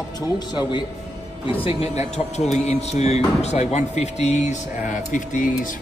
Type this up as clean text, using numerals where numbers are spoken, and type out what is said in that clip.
Tool, so we segment that top tooling into, say, 150s, 50s,